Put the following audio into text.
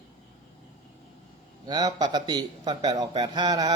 นะปกติฟัน 8 ออก 85 นะครั